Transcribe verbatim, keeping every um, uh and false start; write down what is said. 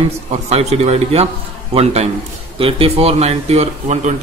और फाइव से डिवाइड किया वन टाइम। तो eighty four, ninety और वन ट्वेंटी।